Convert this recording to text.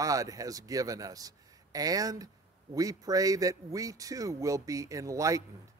God has given us. And we pray that we too will be enlightened.